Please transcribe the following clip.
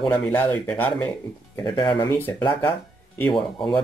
A mi lado y pegarme, querer pegarme a mí, se placa. Y bueno, con